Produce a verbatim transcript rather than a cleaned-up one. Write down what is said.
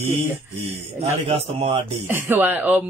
Ĩĩ, ĩĩ. Arĩ customer wa daily. Wa- o.